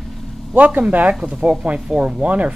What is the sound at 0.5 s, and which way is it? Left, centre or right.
Speech, right.